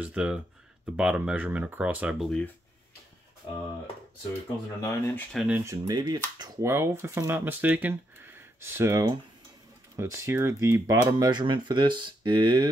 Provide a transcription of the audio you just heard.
Is the bottom measurement across, I believe. So it comes in a 9-inch, 10-inch, and maybe it's 12 if I'm not mistaken. So let's hear the bottom measurement for this is.